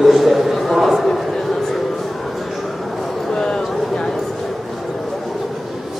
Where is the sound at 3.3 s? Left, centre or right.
Centre.